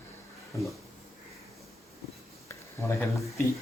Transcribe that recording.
കണ്ടോ, നമ്മുടെ ഹെൽത്തി.